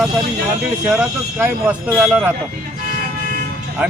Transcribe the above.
आणि नांदेड शहरातच कायम वास्तव्याला राहतात. आणि